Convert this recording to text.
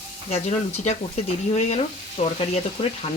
যার জন্য লুচিটা করতে দেরি হয়ে গেল, তরকারি এতক্ষণে ঠান্ডা।